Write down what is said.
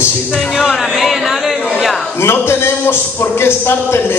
Señor, amén, aleluya. No tenemos por qué estar temerosos.